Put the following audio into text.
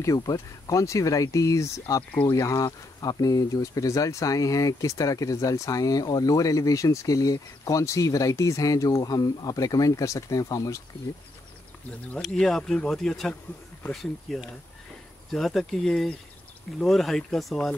के ऊपर कौन सी वैरायटीज़ आपको यहाँ आपने जो इस पर रिजल्ट्स आए हैं, किस तरह के रिजल्ट्स आए हैं और लोअर एलिवेशंस के लिए कौन सी वैरायटीज़ हैं जो हम आप रेकमेंड कर सकते हैं फार्मर्स के लिए? धन्यवाद, ये आपने बहुत ही अच्छा प्रश्न किया है। जहाँ तक कि ये लोअर हाइट का सवाल।